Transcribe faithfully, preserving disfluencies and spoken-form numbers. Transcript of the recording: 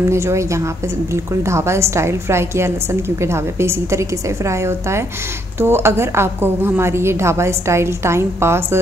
हमने जो है यहाँ पे बिल्कुल ढाबा स्टाइल फ्राई किया लहसुन, क्योंकि ढाबे पे इसी तरीके से फ्राई होता है। तो अगर आपको हमारी ये ढाबा style time pass.